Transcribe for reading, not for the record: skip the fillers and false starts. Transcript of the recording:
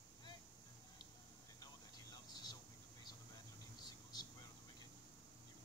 They know that he loves just opening the face of the bat, looking single square of the wicket.